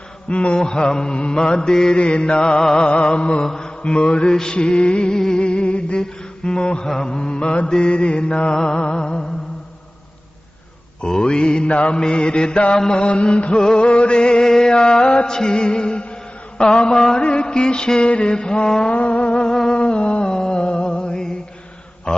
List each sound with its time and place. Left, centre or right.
0.3 s mantra: left
2.0 s mantra: left
3.4 s mantra: centre
6.8 s mantra: centre
7.1 s mantra: left
11.0 s mantra: centre
15.4 s music: left
16.6 s mantra: centre
18.9 s a sound: left
19.5 s a sound: centre
19.8 s a sound: left